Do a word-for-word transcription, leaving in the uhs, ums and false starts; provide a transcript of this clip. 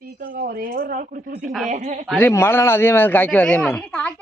பீக்கங்காய் ஒரே ஒரு நாள் கொடுத்து விட்டீங்க. இது மழை நாள் அதே மாதிரி காய்க்கல, அதே மாதிரி.